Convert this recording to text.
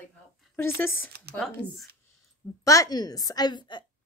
What is this? Buttons. Buttons.